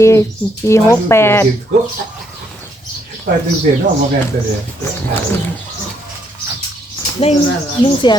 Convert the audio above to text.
ปี 68 ไปถึงเสียนออกมาแม่นตัวเดียว ในนุ่งเสีย